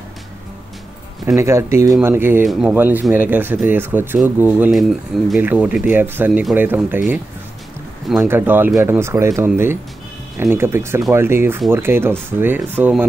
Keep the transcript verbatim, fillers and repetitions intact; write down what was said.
And ఇంకా TV మనకి mobile నుంచి మీరాకాస్ట్ అయితే చేసుకోవచ్చు. Google in built OTT apps అన్నీ కూడా అయితే ఉంటాయి. ఇంకా డాల్బీ అట్మాస్ కూడా అయితే ఉంది. అండ్ ఇంకా pixel quality four కే అయితే వస్తుంది. సో మన.